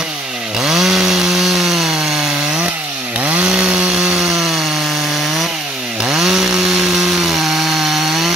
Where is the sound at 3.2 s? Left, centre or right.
Right.